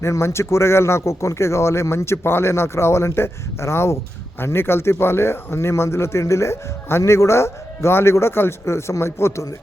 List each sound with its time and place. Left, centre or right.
0.0 s speech: left